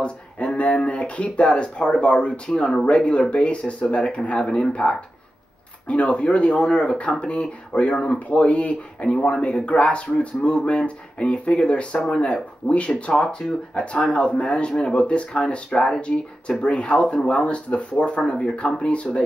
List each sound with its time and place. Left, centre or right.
0.6 s speech: left
13.1 s speech: centre